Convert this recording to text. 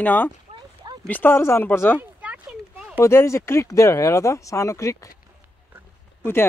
होइन, बिस्तारो जानुपर्छ। Oh, there is a creek there. हेर त, सानो क्रिक उ त्यहाँ।